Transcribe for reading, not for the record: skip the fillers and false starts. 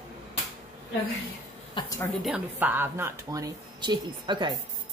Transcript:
Okay, I turned it down to 5, not 20. Jeez. Okay.